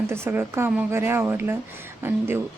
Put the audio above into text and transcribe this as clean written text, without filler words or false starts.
नंतर सगळं काम वगैरे आवरलं आणि.